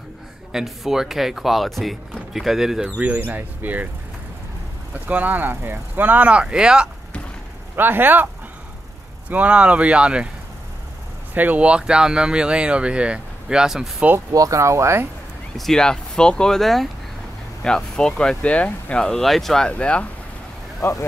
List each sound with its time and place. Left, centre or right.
0.5 s speech: centre
3.0 s speech: centre
5.0 s speech: right
7.7 s speech: right
9.3 s speech: centre
11.3 s speech: right
14.3 s speech: right
15.5 s speech: centre
19.0 s speech: centre
19.7 s speech: centre
20.8 s speech: left